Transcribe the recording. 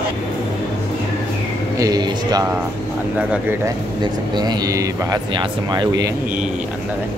ये इसका अंदर का गेट है, देख सकते हैं। ये बाहर से यहाँ से हम आए हुए हैं, ये अंदर है।